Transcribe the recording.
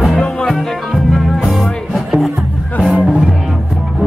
You don't want to take a movie of me, right?